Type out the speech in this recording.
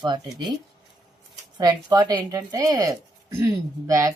Part ఇది. Front part ఏంటంటే back.